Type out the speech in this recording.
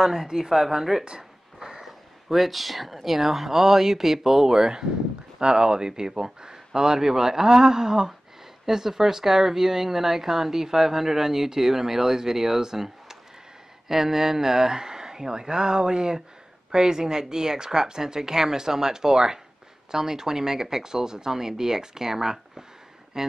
D500, which, you know, all you people were, not all of you people, a lot of people were like, oh, this is the first guy reviewing the Nikon D500 on YouTube, and I made all these videos, and then you're like, oh, what are you praising that DX crop sensor camera so much for? It's only 20 megapixels, it's only a DX camera. And